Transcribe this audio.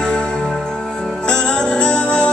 And I never.